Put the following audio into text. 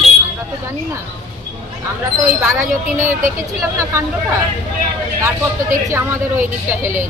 আমরা তো জানি না, আমরা তো ওই বাঘা যতীনে দেখেছিলাম না কাণ্ডটা, তারপর তো দেখছি আমাদের ওই দিকটা হেলে।